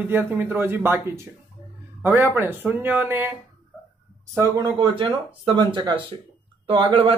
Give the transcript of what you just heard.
વિદ્યાર્થી મિત્રો, હજી બાકી છે. હવે આપણે શૂન્ય અને સહગુણકો વચ્ચેનો સંબંધ ચકાસીએ. તો આગળ વાત.